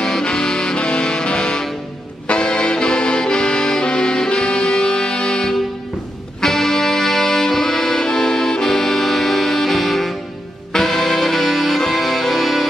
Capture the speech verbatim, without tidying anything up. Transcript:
(no speech)